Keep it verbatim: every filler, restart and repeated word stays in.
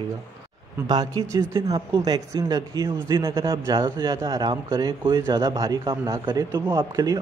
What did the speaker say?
बाकी जिस दिन आपको वैक्सीन लगी है उस दिन अगर आप ज़्यादा से ज़्यादा आराम करें, कोई ज़्यादा भारी काम ना करें, तो वो आपके लिए।